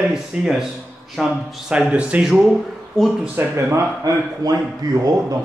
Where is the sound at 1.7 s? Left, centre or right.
Centre.